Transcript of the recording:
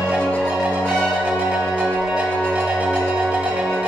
(no speech)